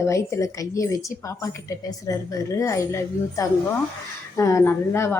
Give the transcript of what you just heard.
வயிற்றுல கையை வச்சு பாப்பா கிட்ட பேசுகிறாரு பாரு. I love you தங்கம், நல்லா.